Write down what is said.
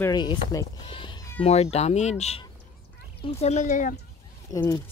Is like more damage. And some of them. And